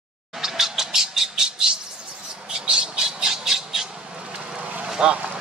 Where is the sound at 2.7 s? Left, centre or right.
Right.